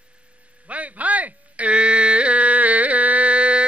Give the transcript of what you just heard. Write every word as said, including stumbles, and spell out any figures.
ભાઈ ભાઈ. એ.